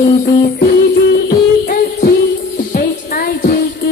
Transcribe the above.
B C D E F G H I J K.